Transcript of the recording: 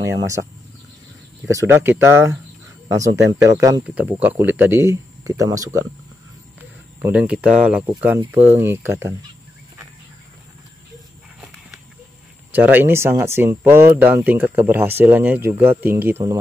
Yang masak. Jika sudah, kita langsung tempelkan, kita buka kulit tadi, kita masukkan. Kemudian kita lakukan pengikatan. Cara ini sangat simpel dan tingkat keberhasilannya juga tinggi, teman-teman.